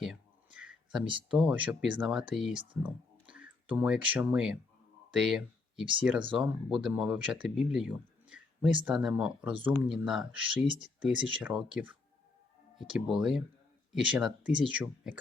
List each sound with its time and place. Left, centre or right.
0.0 s a sound: centre
1.3 s speech: centre
10.7 s speech: centre
11.0 s speech: centre